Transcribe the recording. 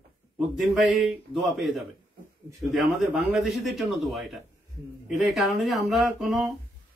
উদ্দিন ভাই দোয়া পেয়ে যাবে, যদি আমাদের বাংলাদেশিদের জন্য দোয়া। এটা এই কারণে যে আমরা কোনো